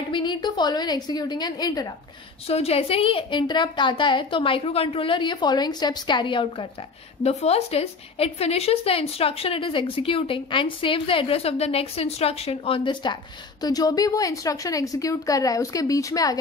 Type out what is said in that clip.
We need to follow in executing an interrupt. So जैसे ही interrupt आता है तो माइक्रो कंट्रोलर ये following steps carry out करता है। The first is it finishes the instruction it is executing and saves the address of the next instruction on the stack. तो जो भी वो इंस्ट्रक्शन एग्जीक्यूट कर रहा है उसके बीच में आ गया।